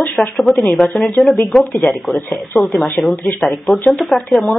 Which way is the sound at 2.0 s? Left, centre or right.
Centre.